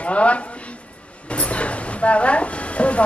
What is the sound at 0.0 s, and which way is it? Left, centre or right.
A woman's voice, left.